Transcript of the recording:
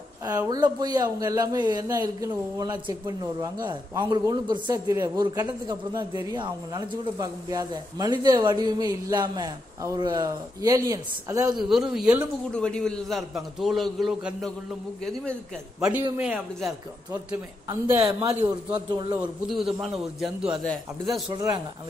உள்ளே போய் அவங்க எல்லாமே என்ன இருக்குன்னு ஒவ்வொன்றா செக் பண்ணி வருவாங்க. அவங்களுக்கு ஒன்றும் பெருசாக தெரியாது. ஒரு கட்டத்துக்கு அப்புறம் தான் தெரியும். அவங்க நினச்சி கூட பார்க்க முடியாத மனித வடிவமே இல்லாமல் ஒரு ஏலியன்ஸ், அதாவது வெறும் எலும்பு கூட்டு வடிவில் தான் இருப்பாங்க. தோலோ கண்ணோ கண்ணோ மூக்கு எதுவுமே இருக்காது. வடிவமே அப்படிதான் இருக்கும், தோற்றமே அந்த மாதிரி ஒரு தோற்றம் உள்ள ஒரு புதுவிதமான ஒரு ஜந்து. அதை அப்படிதான் சொல்றாங்க. அந்த